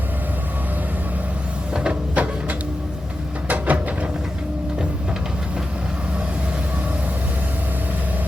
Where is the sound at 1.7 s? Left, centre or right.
Right.